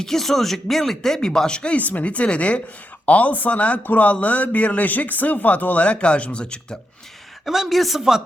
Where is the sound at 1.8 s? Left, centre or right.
Left.